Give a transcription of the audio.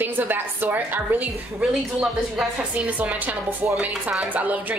Things of that sort. I really, really do love this. You guys have seen this on my channel before many times. I love drinking.